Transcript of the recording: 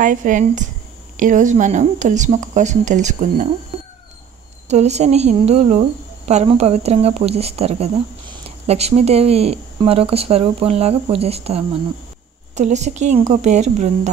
Hi friends, ఈరోజు మనం తులసి మొక్క కోసం తెలుసుకుందాం. తులసిని హిందువులు పరమ పవిత్రంగా పూజిస్తారు కదా. లక్ష్మీదేవి మరొక స్వరూపంలాగా పూజిస్తారు మనం. తులసికి ఇంకో పేరు బృంద.